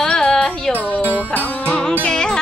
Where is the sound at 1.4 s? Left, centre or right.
Left.